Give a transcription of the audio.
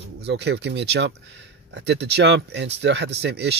Was okay with giving me a jump. I did the jump and still had the same issue.